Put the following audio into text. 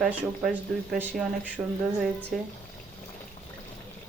পাশ ওপাশ দুই পাশই অনেক সুন্দর হয়েছে।